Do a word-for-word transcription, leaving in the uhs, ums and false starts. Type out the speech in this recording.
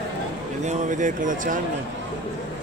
Andiamo a vedere cosa c'hanno.